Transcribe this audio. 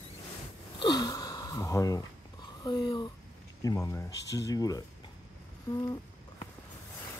おはよう。おはよう。今ね、7時ぐらい。うん。